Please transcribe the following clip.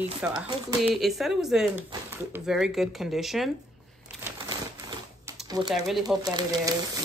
So I hopefully, it said it was in very good condition, which I really hope that it is.